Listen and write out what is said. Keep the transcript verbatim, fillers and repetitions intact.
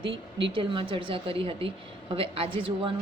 ડિટેલમાં ચર્ચા કરી હતી. હવે આજે જોવાનું.